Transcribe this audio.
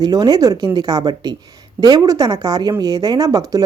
నదిలోనే దొరికింది కాబట్టి. దేవుడు తన కార్యం ఏదైనా భక్తుల.